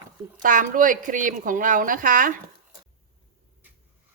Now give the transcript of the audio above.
ตามด้วยครีมของเรานะคะ